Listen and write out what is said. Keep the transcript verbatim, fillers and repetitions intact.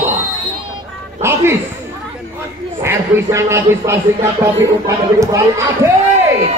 Nafis. Servis yang Nafis pastinya tapi umpan dari kembali Ade.